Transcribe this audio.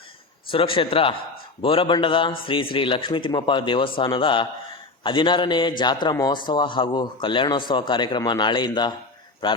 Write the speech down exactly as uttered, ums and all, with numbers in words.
ಸುರಕ್ಷೇತ್ರ ಬೋರಬಂಡದ ಶ್ರೀ ಶ್ರೀ ಲಕ್ಷ್ಮೀ ತಿಮ್ಮಪ್ಪ ದೇವಸ್ಥಾನದ ಹದಿನಾರನೇ ಜಾತ್ರಾ ಮಹೋತ್ಸವ ಹಾಗೂ ಕಲ್ಯಾಣೋತ್ಸವ ಕಾರ್ಯಕ್ರಮ ನಾಳೆಯಿಂದ.